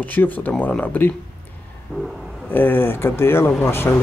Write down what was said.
Motivo, tá demorando a abrir. Cadê ela? Vou achar ela.